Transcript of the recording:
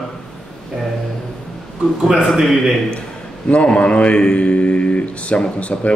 Come la state vivendo? No, ma noi siamo consapevoli.